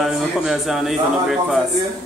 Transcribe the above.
I come here and eat no breakfast.